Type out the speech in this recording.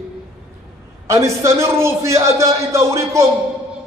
أن استمروا في أداء دوركم.